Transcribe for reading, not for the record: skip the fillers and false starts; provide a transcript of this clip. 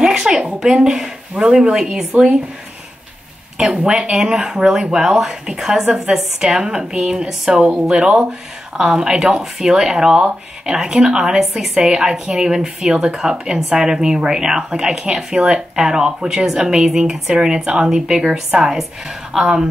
It actually opened really, really easily. It went in really well because of the stem being so little. I don't feel it at all. And I can honestly say I can't even feel the cup inside of me right now. Like, I can't feel it at all, which is amazing considering it's on the bigger size.